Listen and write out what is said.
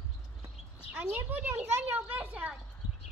A nebudem za ňou bežať.